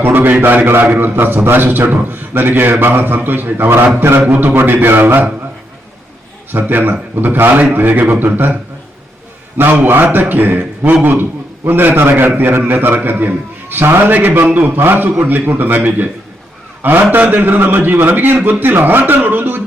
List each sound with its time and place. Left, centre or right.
0.0 s a man's voice: right
6.5 s a man's voice: right
9.6 s a man's voice: right